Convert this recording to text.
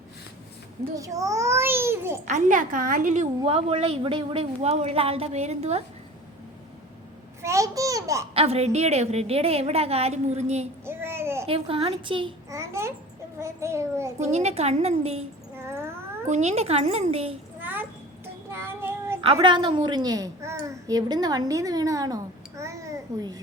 അല്ല, കാലിൽ ഉവ്വാവുള്ള ഇവിടെ ഇവിടെ ഉവ്വാവുള്ള ആളുടെ പേരെന്തുവാ? ആ, ഫ്രെഡിയുടെ. ഫ്രെഡിയുടെ എവിടാ കാല് മുറിഞ്ഞേ? കാണിച്ചേ. കുഞ്ഞിന്റെ കണ്ണെന്തേ? കുഞ്ഞിന്റെ കണ്ണെന്തേ? അവിടാന്നോ മുറിഞ്ഞേ? എവിടുന്ന് വണ്ടിന്ന് വീണതാണോ? അയ്യോ.